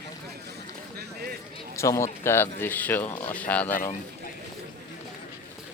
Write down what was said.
চমৎকার দৃশ্য, অসাধারণ।